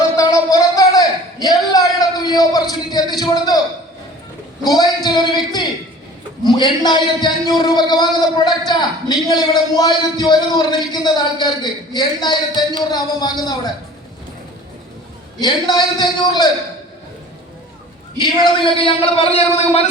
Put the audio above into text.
പുറത്താണോ? പുറത്താണ്. എല്ലായിടത്തും ഈ ഓപ്പർച്യൂണിറ്റി എത്തിച്ചു കൊടുത്തു. കുവൈറ്റിൽ ഒരു വ്യക്തി 8500 രൂപക്ക് വാങ്ങുന്ന പ്രൊഡക്റ്റാ നിങ്ങൾ ഇവിടെ 3100-ന് വിൽക്കുന്നത് ആൾക്കാർക്ക്. 8500-ന് അവൻ വാങ്ങുന്ന അവിടെ 8500-ല്. ഇവിടെ നിങ്ങൾക്ക് ഞങ്ങൾ പറഞ്ഞു തരുമ്പോൾ നിങ്ങൾക്ക്.